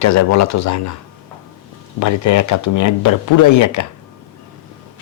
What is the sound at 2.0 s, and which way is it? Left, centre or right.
Speech, left.